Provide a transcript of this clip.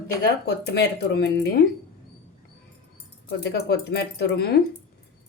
కొద్దిగా కొత్తిమీర తురుమండి, కొద్దిగా కొత్తిమీర తురుము.